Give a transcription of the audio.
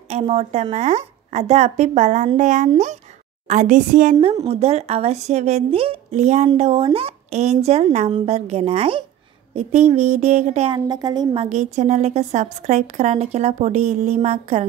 හැමෝටම අද අපි බලන්න යන්නේ හදිසියෙන්ම මුදල් අවශ්‍ය වෙද්දි ලියන්න ඕන ඒන්ජල් නම්බර් ගැනයි. ඉතින් වීඩියෝ එකට යන්න කලින් මගේ channel එක subscribe කරන්න කියලා පොඩි ඉල්ලීමක් කරනවා.